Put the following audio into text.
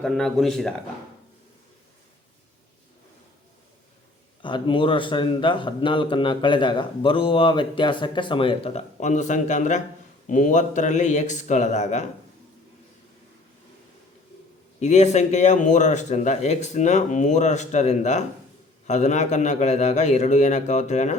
ಅನ್ನು ಗುಣಿಸಿದಾಗ 13ರಷ್ಟರಿಂದ 14ನ್ನು ಕಳೆದಾಗ ಬರುವ ವ್ಯತ್ಯಾಸಕ್ಕೆ ಸಮ ಇರ್ತದೆ. ಒಂದು ಸಂಖ್ಯೆ ಅಂದ್ರೆ 30ರಲ್ಲಿ ಎಕ್ಸ್ ಕಳೆದಾಗ ಇದೇ ಸಂಖ್ಯೆಯ ಮೂರರಷ್ಟರಿಂದ, ಎಕ್ಸ್ನ ಮೂರರಷ್ಟರಿಂದ 14ನ್ನು ಕಳೆದಾಗ ಎರಡು ಏನಕ್ಕಾವತ್ತು ಹೇಳೋಣ?